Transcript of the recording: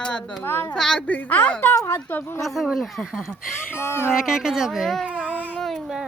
আর তাও হাত ধরবো না। কথা বলো না। ও একা একা যাবে।